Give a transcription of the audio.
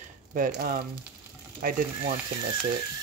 But I didn't want to miss it.